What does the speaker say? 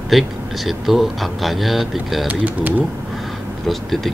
Tik di situ angkanya 3000, terus titik.